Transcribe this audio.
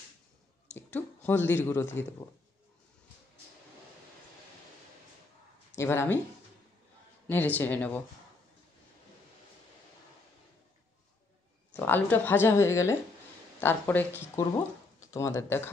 একটু হলদির গুঁড়ো দিয়ে দেবো। এবার আমি নেড়ে চেড়ে নেব। তো আলুটা ভাজা হয়ে গেলে তারপরে কি করব তোমাদের দেখা।